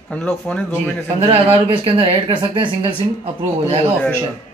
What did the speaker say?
Unlock phone है, 2 महीने। 15,000 रुपये इसके अंदर ऐड कर सकते हैं, single SIM approve हो जाएगा ऑफिशियल।